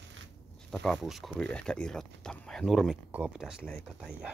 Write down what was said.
Takapuskuri ehkä irrottamaan ja nurmikkoa pitäisi leikata ja.